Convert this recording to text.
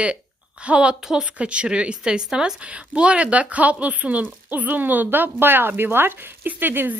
Hava toz kaçırıyor ister istemez. Bu arada kablosunun uzunluğu da bayağı bir var. İstediğiniz